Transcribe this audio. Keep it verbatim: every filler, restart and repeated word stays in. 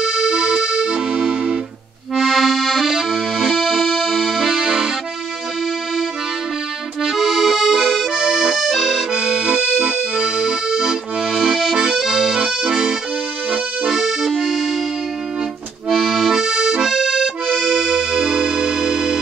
(no speech)